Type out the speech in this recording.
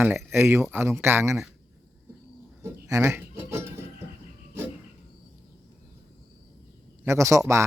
นั่นแหละ เออ อยู่ เอาตรงกลางนั่นน่ะ เห็นไหม แล้วก็เซาะบ่า